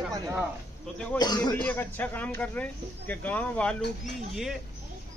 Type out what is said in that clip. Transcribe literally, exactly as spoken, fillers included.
तो देखो ये भी एक अच्छा काम कर रहे हैं कि गांव वालों की ये।